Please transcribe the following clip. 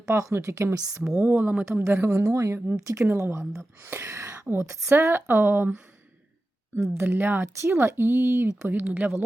Пахнуть якимись смолами, там, деревиною, тільки не лаванда. От, це для тіла і, відповідно, для волосся.